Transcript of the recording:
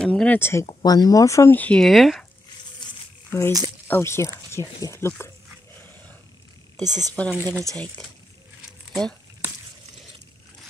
I'm gonna take one more from here. Where is it? Oh, here, here, here. Look. This is what I'm gonna take. Yeah.